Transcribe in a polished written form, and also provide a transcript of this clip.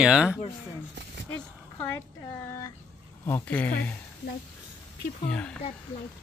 Ya. It's quite like people that like.